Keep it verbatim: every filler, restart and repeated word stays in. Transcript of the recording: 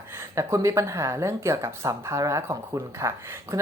แต่คุณมีปัญหาเรื่องเกี่ยวกับสัมภาระของคุณค่ะคุณ